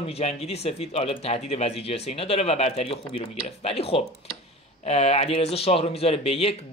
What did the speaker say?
میجنگیدی، سفید حالا تهدید وزیر G3 اینا داره و برتری خوبی رو می‌گرفت. ولی خب علیرضا شاه رو می‌ذاره B1.